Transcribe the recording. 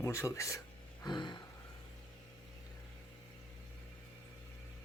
물속에서.